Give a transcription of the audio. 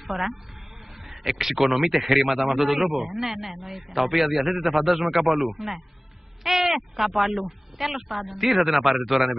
Φορά. Εξοικονομείτε χρήματα με αυτόν τον τρόπο. Ναι, εννοείται. Τα οποία διαθέτετε, φαντάζομαι, κάπου αλλού. Ναι. Κάπου αλλού. Τέλος πάντων. Τι ήρθατε να πάρετε τώρα, αν